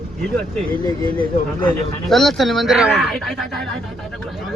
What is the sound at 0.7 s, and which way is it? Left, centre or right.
Speech, centre.